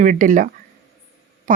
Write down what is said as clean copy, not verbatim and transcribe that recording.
വിട്ടില്ല.